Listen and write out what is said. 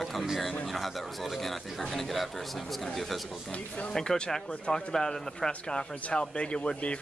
Come here and have that result again. I think they're going to get after us, and it's going to be a physical game. And Coach Hackworth talked about it in the press conference how big it would be.